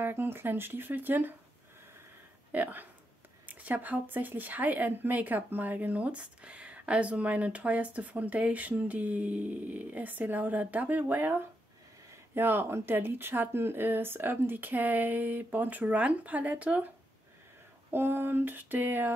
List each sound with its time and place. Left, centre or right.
0.0 s speech: right
2.5 s speech: right
17.9 s speech: right